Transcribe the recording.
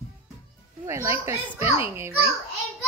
Ooh, I like the spinning, Avery.